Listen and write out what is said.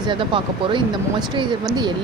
தான் பார்க்க போகிறோம். இந்த மாய்ஸ்சரைசர் வந்து